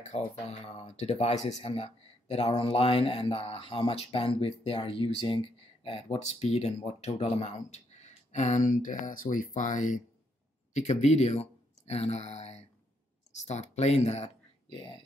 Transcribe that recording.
Of the devices and that are online and how much bandwidth they are using, at what speed and what total amount. And so if I pick a video and I start playing that, yeah,